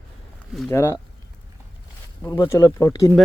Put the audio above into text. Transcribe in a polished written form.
যারা পূর্বাচলে প্লট কিনবেন।